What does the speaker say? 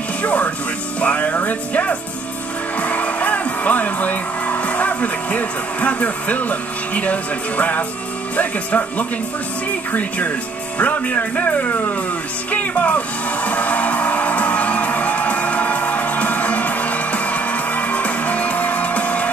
Sure to inspire its guests. And finally, after the kids have had their fill of cheetahs and giraffes, they can start looking for sea creatures from your new ski boat.